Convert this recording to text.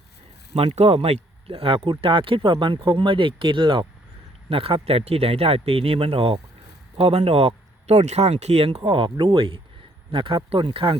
มันก็ไม่ คุณตาคิดว่ามันคงไม่ได้กินหรอก นะครับ แต่ที่ไหนได้ปีนี้มันออก พอมันออกต้นข้างเคียงก็ออกด้วย นะครับ ต้นข้าง